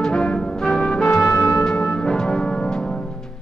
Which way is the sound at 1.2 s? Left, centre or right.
Left.